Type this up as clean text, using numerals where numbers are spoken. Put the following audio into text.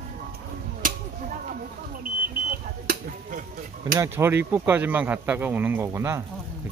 그냥 절 입구까지만 갔다가 오는 거구나.